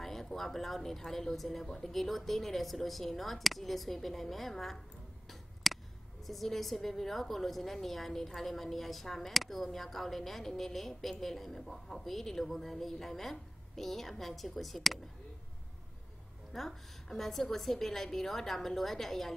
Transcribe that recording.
တယ်။ကိုကဘယ်လောက်နေထားလဲလိုချင်လဲပေါ့။တကယ်လို့သေးနေတယ်ဆိုလို့ရှိရင်တော့ကြီးကြီးလေးဆွဲပေးလိုက်မယ်အမ။ကြီးကြီးလေးဆွဲပေးပြီးတော့ကိုလိုချင်တဲ့နေရာနေထားလေးမှာနေရာချမယ်။သူ့ကိုမြကောက်လေးနဲ့နည်းနည်းလေးပိတ်လှည့်လိုက်မယ်ပေါ့။ဟုတ်ပြီ၊ဒီလိုပုံစံလေးယူလိုက်မယ်။ပြီးရင်အမှန်ခြစ်ကိုခြစ်ပေးမယ်နော်။အမှန်ခြစ်ကိုခြစ်ပေးလိုက်ပြီးတော့ဒါမလိုအပ်တဲ့အရာ